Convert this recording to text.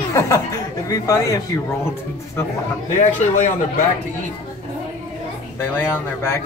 It'd be funny if you rolled into the water. They actually lay on their back to eat. They lay on their back.